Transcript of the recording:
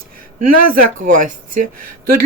На заквасці, то для